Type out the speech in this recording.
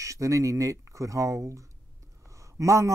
Than any net could hold. Mung.